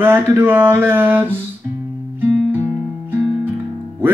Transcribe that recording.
Back to New Orleans.